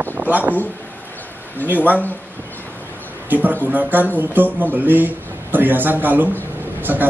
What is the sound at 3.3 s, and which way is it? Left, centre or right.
A man's voice, right.